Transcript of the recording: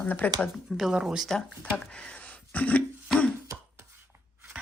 Наприклад, Білорусь, да? Так.